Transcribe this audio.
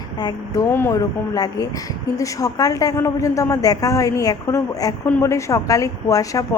একদম ওইরকম লাগে। কিন্তু সকালটা এখনও পর্যন্ত আমার দেখা হয়নি। এখন বলে সকালে কুয়াশা।